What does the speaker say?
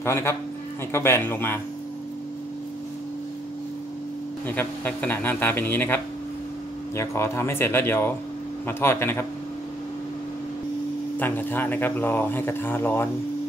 เขานะครับให้เขาแบนลงมา นี่ครับลักษณะหน้าตาเป็นอย่างนี้นะครับ เดี๋ยวขอทำให้เสร็จแล้วเดี๋ยวมาทอดกันนะครับ ตั้งกระทะนะครับรอให้กระทะร้อน